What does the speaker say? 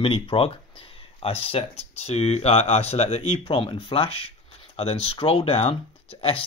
MiniProg. I select the EEPROM and flash. I then scroll down to